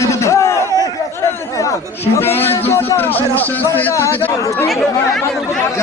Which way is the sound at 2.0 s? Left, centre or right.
Left.